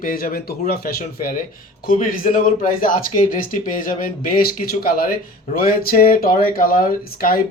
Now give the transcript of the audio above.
পেয়ে যাবেন তহুরা ফ্যাশন ফেয়ারে। খুবই রিজনেবল প্রাইসে আজকে এই ড্রেসটি পেয়ে যাবেন। বেশ কিছু কালারে রয়েছে, টরে কালার, স্কাই।